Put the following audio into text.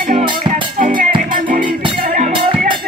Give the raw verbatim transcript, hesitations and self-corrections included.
Logra, aunque venga al municipio la movida.